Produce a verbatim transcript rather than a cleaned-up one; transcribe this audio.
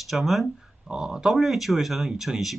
시점은 어, 더블유에이치오에서는 이천이십이